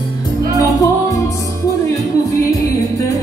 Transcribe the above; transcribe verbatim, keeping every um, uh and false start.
Nu pot spune în cuvinte.